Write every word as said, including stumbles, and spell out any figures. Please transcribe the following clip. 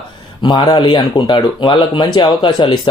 మారాలి అనుకుంటాడు. వాళ్లకు మంచి అవకాశాలు ఇస్తాడు.